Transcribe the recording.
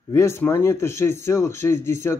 Вес монеты 6,6